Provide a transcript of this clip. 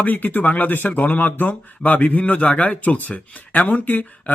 কিন্তু বাংলাদেশের গণমাধ্যম বা বিভিন্ন জায়গায় চলছে। এমনকি